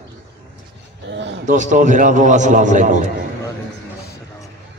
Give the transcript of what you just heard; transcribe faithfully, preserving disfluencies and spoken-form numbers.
दोस्तों, भिरावो, अस्सलाम वालेकुम।